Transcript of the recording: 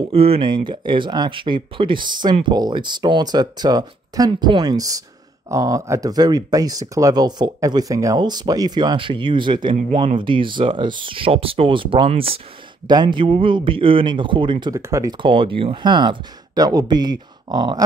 Earning is actually pretty simple. It starts at 10 points at the very basic level for everything else. But if you actually use it in one of these shop stores brands, then you will be earning according to the credit card you have. That will be